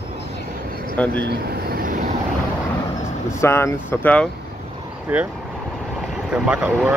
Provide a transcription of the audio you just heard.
And the Sands Hotel here. Come back at work.